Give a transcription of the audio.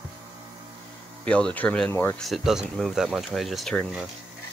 Be able to trim it in more because it doesn't move that much when I just turn the